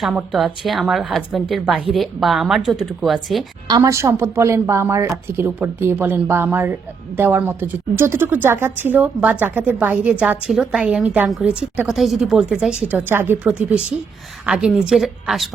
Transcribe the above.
সামর্থ্য আছে আমার হাজব্যান্ডের বাহিরে বা আমার যতটুকু আছে, আমার সম্পদ বলেন বা আমার আর্থিকের উপর দিয়ে বলেন বা আমার দেওয়ার মতো যতটুকু জাকাত ছিল বা জাকাতের বাইরে যা ছিল তাই আমি দান করেছি। একটা কথাই যদি বলতে যাই সেটা হচ্ছে আগে প্রতিবেশী, আগে নিজের।